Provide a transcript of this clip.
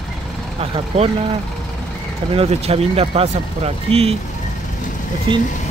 A Jacona, también los de Chavinda pasan por aquí. En fin,